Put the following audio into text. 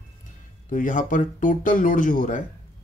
तो यहाँ पर टोटल लोड जो हो रहा है।